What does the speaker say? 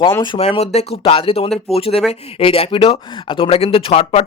কম সময়ের মধ্যে খুব তাড়াতাড়ি তোমাদের পৌঁছে দেবে এই র্যাপিডো। আর তোমরা কিন্তু ঝটপট।